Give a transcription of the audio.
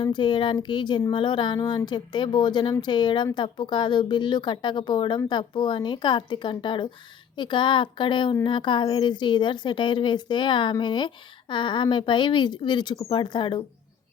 చేయడానికి జన్మలో రాను అని చెప్తే భోజనం చేయడం తప్పు కాదు, బిల్లు కట్టకపోవడం తప్పు అని కార్తీక్ అంటాడు. ఇక అక్కడే ఉన్న కావేరి శ్రీధర్ సెటైర్ వేస్తే ఆమెపై విరుచుకుపడతాడు.